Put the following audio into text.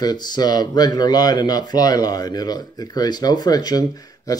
It's regular line and not fly line. It creates no friction. That's